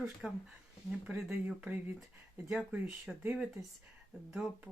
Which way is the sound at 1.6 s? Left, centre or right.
Right.